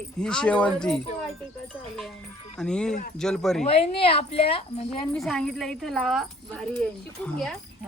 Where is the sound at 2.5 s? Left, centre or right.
Centre.